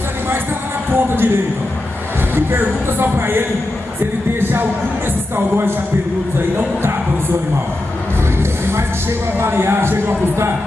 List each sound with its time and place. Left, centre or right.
0.9 s speech: right
9.4 s speech: right